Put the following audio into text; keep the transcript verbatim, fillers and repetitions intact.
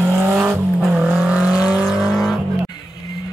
(no speech)